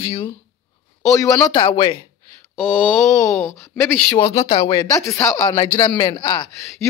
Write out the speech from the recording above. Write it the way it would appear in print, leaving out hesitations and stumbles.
You? Oh, you were not aware. Oh, maybe she was not aware. That is how our Nigerian men are. You